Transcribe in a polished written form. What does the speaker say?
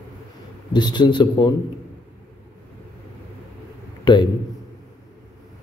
Distance upon time.